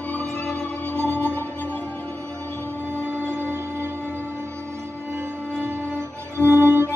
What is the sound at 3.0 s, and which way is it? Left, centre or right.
Music, right.